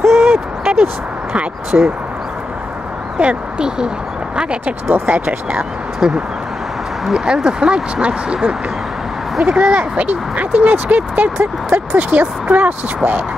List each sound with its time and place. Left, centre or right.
0.0 s a sound: centre
1.7 s speech: right
3.2 s speech: right
5.6 s speech: centre; by 13.2 s right